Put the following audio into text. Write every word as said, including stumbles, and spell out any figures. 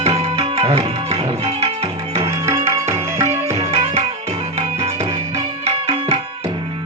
Hello.